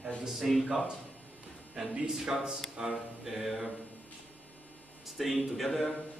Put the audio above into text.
Has the same cut, and these cuts are staying together.